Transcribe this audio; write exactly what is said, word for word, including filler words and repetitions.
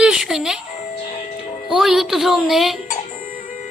수가 있네? 어, 이것도 들어없네.